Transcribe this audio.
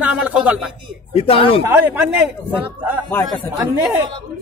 आम्हाला खाऊ घालता. इथं आणून. अरे मान्य आहे, मान्य आहे.